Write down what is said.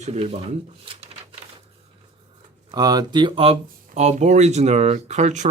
61번. The Aboriginal Cultural